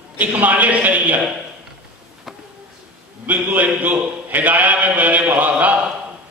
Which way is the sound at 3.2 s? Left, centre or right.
Right.